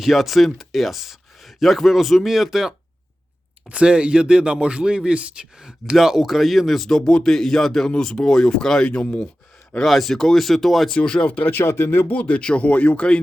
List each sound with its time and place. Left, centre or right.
0.0 s speech: centre
3.7 s a man's voice: right
6.0 s speech: centre
6.8 s speech: centre
9.8 s speech: centre
10.9 s speech: left
11.3 s speech: left
11.5 s speech: left
12.0 s speech: left
12.3 s speech: left